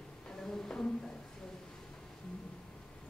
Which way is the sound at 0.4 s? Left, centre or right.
Centre.